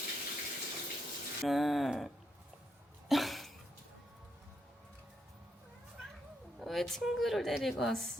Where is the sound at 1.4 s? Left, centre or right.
Centre.